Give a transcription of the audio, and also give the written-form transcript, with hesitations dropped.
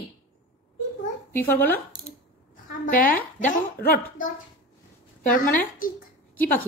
P for বলো। দেখো রট। Parrot মানে কি পাখি?